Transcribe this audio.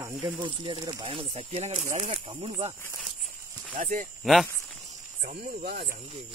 அங்கங்க ஒரு புள்ளியா இருக்கிற பயமாக சட்டியெல்லாம் கிடக்கு. ராஜா கம்முனு வா. ராசே கம்முனு வா. அது அங்கே.